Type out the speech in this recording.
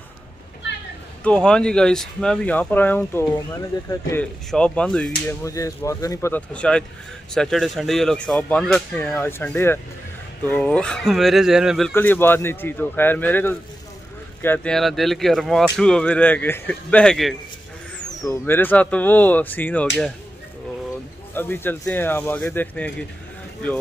तो हाँ जी गाइस, मैं अभी यहाँ पर आया हूँ तो मैंने देखा कि शॉप बंद हुई हुई है। मुझे इस बात का नहीं पता था, शायद सैटरडे संडे ये लोग शॉप बंद रखते हैं, आज संडे है। तो मेरे जहन में बिल्कुल ये बात नहीं थी। तो खैर मेरे तो कहते हैं ना दिल के अरमान में रह गए, बह गए, तो मेरे साथ तो वो सीन हो गया। तो अभी चलते हैं, आप आगे देखते हैं कि जो।